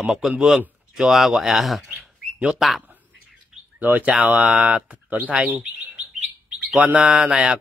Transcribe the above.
Mộc Quân Vương cho gọi là nhốt tạm. Rồi chào Tuấn Thanh. Con này.